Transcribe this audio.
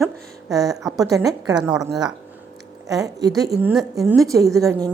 അപ്പോൾ തന്നെ കിടന്നുറങ്ങുക. ഇത് ഇന്ന് ചെയ്ത് കഴിഞ്ഞ്.